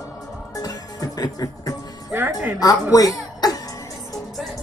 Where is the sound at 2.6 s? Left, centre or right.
Left.